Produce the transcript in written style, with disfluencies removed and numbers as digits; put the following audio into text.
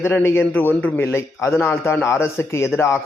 எதிரணி என்று ஒன்றும் இல்லை. அதனால் தான் அரசுக்கு எதிராக.